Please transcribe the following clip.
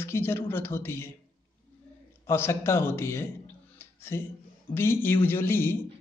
की ज़रूरत होती है, आवश्यकता होती है। से we usually.